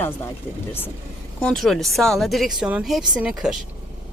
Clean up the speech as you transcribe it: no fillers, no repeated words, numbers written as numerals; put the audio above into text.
Biraz daha gidebilirsin. Kontrolü sağla, direksiyonun hepsini kır.